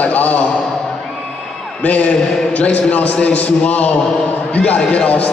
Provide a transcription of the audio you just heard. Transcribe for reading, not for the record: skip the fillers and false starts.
Like, oh, man, Drake's been on stage too long. You gotta get off.